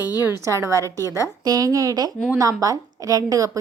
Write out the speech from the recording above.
നെയ്യ് ഒഴിച്ചാണ് വരട്ടിയത്. തേങ്ങയുടെ മൂന്നാം പാൽ 2 കപ്പ്.